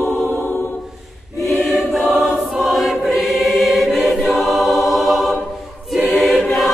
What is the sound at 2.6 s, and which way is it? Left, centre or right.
Choir, centre.